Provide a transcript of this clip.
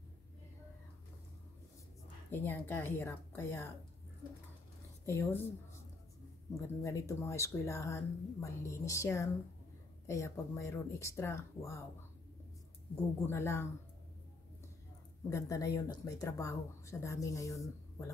Ganyan kahirap. Kaya ngayon, ganito mga eskwelahan, malinis yan. Kaya pag mayroon extra, wow, gugo na lang. Ganda na yun at may trabaho. Sa dami ngayon, walang.